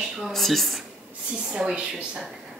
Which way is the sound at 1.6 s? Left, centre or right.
Right.